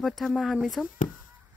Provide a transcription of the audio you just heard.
भट्टामा हामी छौँ।